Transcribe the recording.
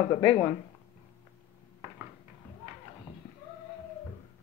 That was a big one.